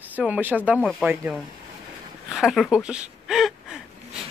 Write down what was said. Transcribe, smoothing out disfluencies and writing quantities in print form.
Все, мы сейчас домой пойдем. Хорош.